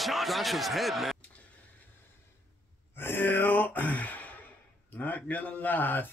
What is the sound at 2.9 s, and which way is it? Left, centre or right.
Gasp, left.